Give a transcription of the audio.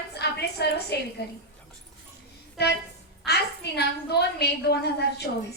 आपले सर्व सेवेकरी. तर आज दिनांक 2 मे 2024.